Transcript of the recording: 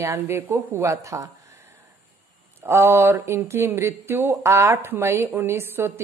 को हुआ था और इनकी मृत्यु 8 मई 1993।